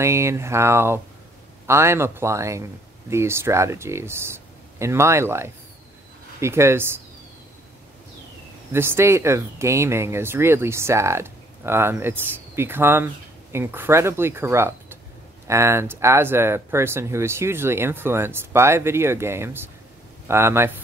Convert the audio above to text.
How I'm applying these strategies in my life, because the state of gaming is really sad. It's become incredibly corrupt, and as a person who is hugely influenced by video games, my